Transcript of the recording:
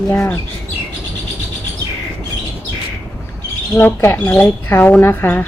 ยาก เราแกะเมล็ดเขานะคะ